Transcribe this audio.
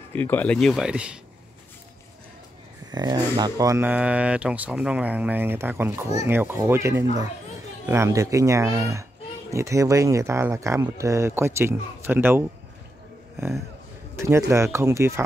Cứ gọi là như vậy đi. Đấy, bà con trong xóm trong làng này người ta còn khổ, nghèo khổ cho nên là làm được cái nhà như thế với người ta là cả một quá trình phấn đấu. Thứ nhất là không vi phạm.